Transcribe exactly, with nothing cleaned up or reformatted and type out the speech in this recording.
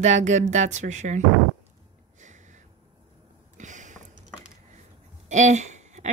That good, that's for sure. Eh.